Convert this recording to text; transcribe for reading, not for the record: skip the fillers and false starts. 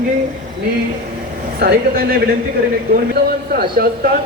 मी सारिकाताईंना विनंती करेन, एक 2 मिनिटांचा आशा असतात.